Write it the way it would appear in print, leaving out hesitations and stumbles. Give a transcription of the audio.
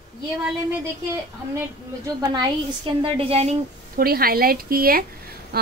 ये वाले में देखिए हमने जो बनाई इसके अंदर डिजाइनिंग थोड़ी हाईलाइट की है।